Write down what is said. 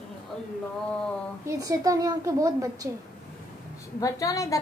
अल्लाह, ये शैतान यहाँ के बहुत बच्चे हैं। बच्चों ने।